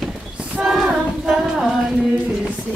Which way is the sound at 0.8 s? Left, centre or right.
Centre.